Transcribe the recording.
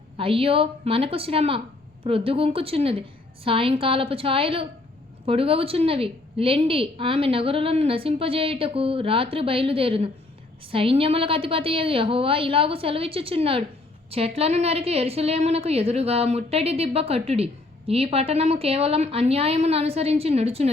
అయ్యో, మనకు శ్రమ, ప్రొద్దుగుంకుచున్నది, సాయంకాలపు ఛాయలు పొడుగవుచున్నవి. లెండి, ఆమె నగరులను నశింపజేయుటకు రాత్రి బయలుదేరును. సైన్యములకు అధిపతియగు యెహోవా ఇలాగు సెలవిచ్చుచున్నాడు, చెట్లను నరికి యెరూషలేమునకు ఎదురుగా ముట్టడి దిబ్బ కట్టుడి. ఈ పట్టణము కేవలం అన్యాయమును అనుసరించి నడుచున్నది.